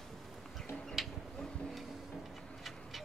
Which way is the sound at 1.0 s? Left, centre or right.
Centre.